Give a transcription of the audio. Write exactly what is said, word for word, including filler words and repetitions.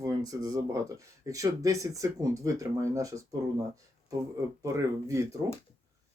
Хвилин це забагато. Якщо десять секунд витримає наша споруда пов- порив вітру,